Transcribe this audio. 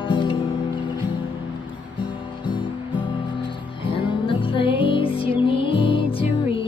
And the place you need to reach.